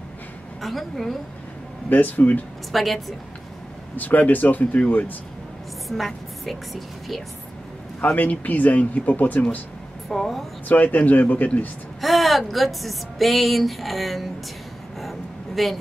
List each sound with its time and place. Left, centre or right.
0.6 s a woman's voice: centre
1.9 s speech: left
2.7 s a woman's voice: centre
3.9 s speech: left
5.9 s a woman's voice: centre
8.0 s speech: left
10.0 s a woman's voice: centre
10.7 s speech: left
12.0 s a woman's voice: centre
15.0 s a sound: centre